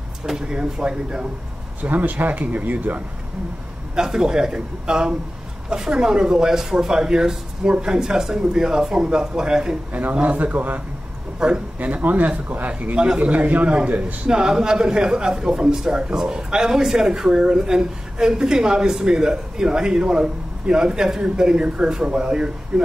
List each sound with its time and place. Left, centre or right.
0.3 s a man's voice: centre
1.8 s speech: right
3.9 s a man's voice: centre
10.2 s speech: right
11.3 s a man's voice: centre
11.8 s speech: right
12.9 s a man's voice: right
14.3 s a man's voice: centre